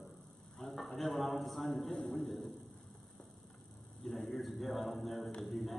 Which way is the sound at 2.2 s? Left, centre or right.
Centre.